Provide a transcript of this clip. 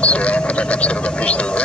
Alfa, backup da pista.